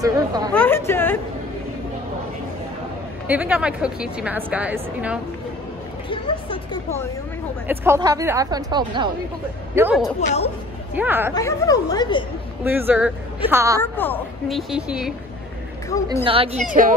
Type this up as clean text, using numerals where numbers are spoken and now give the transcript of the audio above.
Super fine. Hi, Jen. I even got my Kokichi mask, guys, you know. Camera's such good quality. Let me hold it. It's called having an iPhone 12. No. Let me hold it. No. You have a 12? Yeah. I have an 11. Loser. It's Ha. Purple. Nihihi. Nagito.